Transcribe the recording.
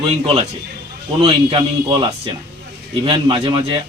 Going call আছে, কোনো incoming call আসছে না। ইভেন মাঝে মাঝে।